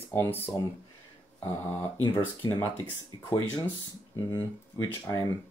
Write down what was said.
On some inverse kinematics equations, which I am